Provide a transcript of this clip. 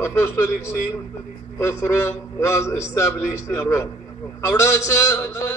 Apostolic See of Rome was established in Rome. അവിടെ വെച്ച്.